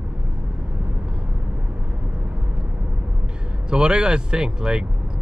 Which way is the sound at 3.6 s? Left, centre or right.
Centre.